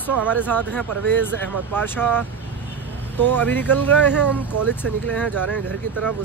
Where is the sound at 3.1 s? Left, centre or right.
Centre.